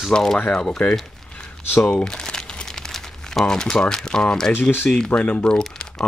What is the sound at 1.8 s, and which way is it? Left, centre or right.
Crumpling, centre.